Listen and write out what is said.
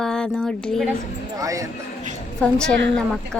ನೋಡ್ರಿ, ಫಂಕ್ಷನಿಗೆ ನಮ್ಮ ಅಕ್ಕ.